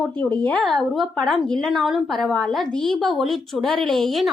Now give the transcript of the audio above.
மூர்த்தியுடைய உருவப்படம் இல்லைனாலும் பரவாயில்ல, தீப ஒளி சுடரிலேயே.